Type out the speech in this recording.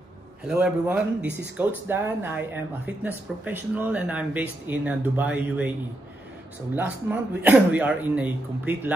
Hello everyone, this is Coach Dan. I am a fitness professional and I'm based in Dubai, UAE. So last month we are in a complete